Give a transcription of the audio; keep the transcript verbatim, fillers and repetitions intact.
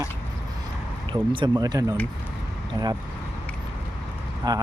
ถมเสมอถนน นะครับ